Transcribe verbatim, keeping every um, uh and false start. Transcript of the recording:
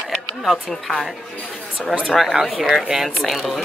At the Melting Pot. It's a restaurant out here in Saint Louis.